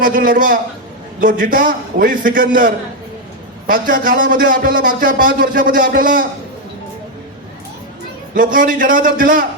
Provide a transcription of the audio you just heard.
लढवा, जो जिता वही सिकंदर. मागच्या काळामध्ये आपल्याला, मागच्या 5 वर्षामध्ये आपल्याला लोकांनी जनादर दिला.